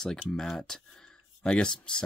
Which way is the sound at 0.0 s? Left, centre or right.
Centre.